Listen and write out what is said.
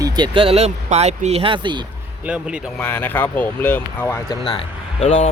47 ก็จะเริ่มปลายปี 54 เริ่มผลิตออกมานะครับผมเริ่มเอาวางจำหน่ายแล้วเรา